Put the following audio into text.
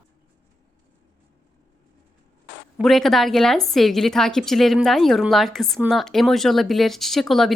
Buraya kadar gelen sevgili takipçilerimden yorumlar kısmına emoji olabilir, çiçek olabilir.